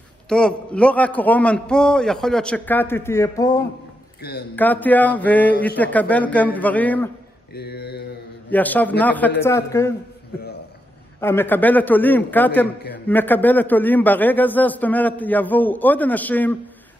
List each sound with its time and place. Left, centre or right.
0.3 s a man's voice: centre
4.2 s a man's voice: left
4.6 s a man's voice: centre
7.5 s mantra: left
8.5 s a man's voice: centre
11.1 s a man's voice: centre